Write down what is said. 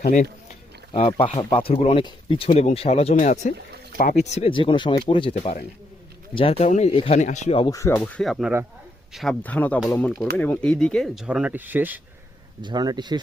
এখানে পাথরগুলো অনেক পিছল এবং শ্যাওলা জমে আছে, পা পিছলে যে কোনো সময় পড়ে যেতে পারেন। যার কারণে এখানে আসলে অবশ্যই অবশ্যই আপনারা সাবধানতা অবলম্বন করবেন। এবং এই দিকে ঝর্ণাটি শেষ।